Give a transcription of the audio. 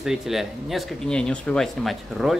Зрители, несколько дней не успеваю снимать ролик.